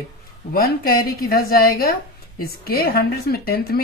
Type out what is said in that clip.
1 carry किधर जाएगा, इसके हंड्रेड्स में टेंथ में।